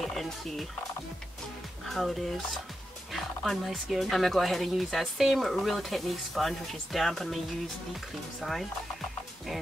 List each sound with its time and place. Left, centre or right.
0.0 s speech: centre
1.9 s speech: centre
3.1 s music: centre
4.0 s speech: centre